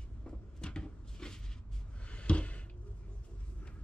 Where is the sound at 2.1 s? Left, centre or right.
Left.